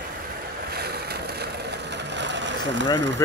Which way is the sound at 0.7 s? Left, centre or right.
Right.